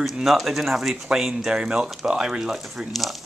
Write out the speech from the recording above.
Fruit and nut. They didn't have any plain dairy milk, but I really like the fruit and nut.